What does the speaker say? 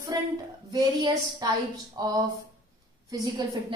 Different various types of physical fitness.